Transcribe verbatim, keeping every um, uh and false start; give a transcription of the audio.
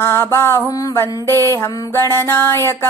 महाबाहुं वन्देऽहं गणनायकम्।